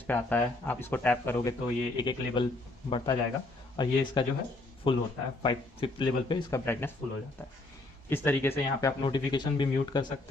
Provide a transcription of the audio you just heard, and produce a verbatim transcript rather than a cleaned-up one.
पे आता है। आप इसको टैप करोगे तो ये एक एक लेवल बढ़ता जाएगा और ये इसका जो है फुल होता है, five fifth level पे इसका ब्राइटनेस फुल हो जाता है। इस तरीके से यहाँ पे आप नोटिफिकेशन भी म्यूट कर सकते।